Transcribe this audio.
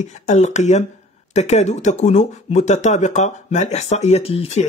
القيم تكاد تكون متطابقة مع الإحصائيات الفعلية.